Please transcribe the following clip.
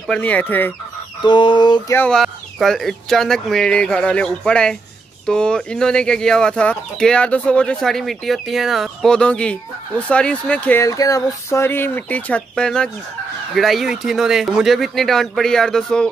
ऊपर नहीं आए थे। तो क्या हुआ, कल अचानक मेरे घर वाले ऊपर आए, तो इन्होंने क्या किया हुआ था कि यार दोस्तों वो जो सारी मिट्टी होती है ना पौधों की, वो सारी उसमें खेल के ना वो सारी मिट्टी छत पर ना गिराई हुई थी इन्होंने। मुझे भी इतनी डांट पड़ी यार दोस्तों।